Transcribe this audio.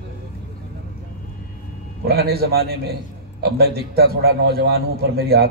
पुराने ज़माने में, अब मैं दिखता थोड़ा नौजवान हूं पर मेरी।